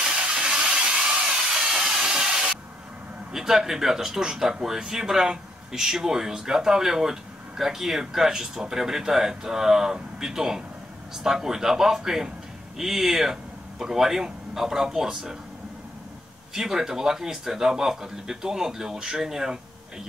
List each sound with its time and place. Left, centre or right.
0.0 s a sound: centre
3.3 s speech: centre
16.5 s speech: centre